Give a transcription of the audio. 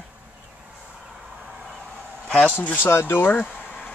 Passenger side door.